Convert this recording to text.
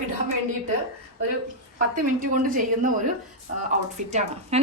ഇടാൻ വേണ്ടിയിട്ട് ഒരു 10 മിനിറ്റ് കൊണ്ട് ചെയ്യുന്ന ഒരു ഔട്ട്ഫിറ്റാണ്. ഞാൻ.